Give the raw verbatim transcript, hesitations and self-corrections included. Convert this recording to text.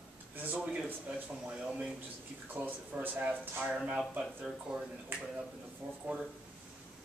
Is this what we can expect from Wyoming? Just keep it close the first half, tire them out by the third quarter, and then open it up in the fourth quarter?